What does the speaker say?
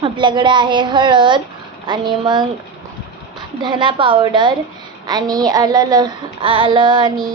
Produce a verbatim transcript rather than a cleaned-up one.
आपल्याकडे आहे हळद आणि मग धना पावडर आणि आलं ल आलं आणि.